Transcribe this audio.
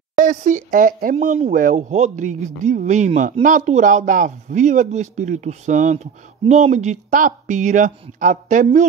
Esse é Emanuel Rodrigues de Lima, natural da Vila do Espírito Santo, nome de Tapira, até